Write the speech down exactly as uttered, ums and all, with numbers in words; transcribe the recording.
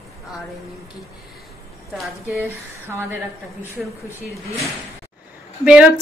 আর এই নিমকি। তো আজকে আমাদের একটা ভীষণ খুশির দিন। বেরোচ্ছি।